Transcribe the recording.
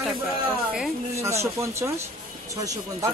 টাকা। ওকে, 750, 650।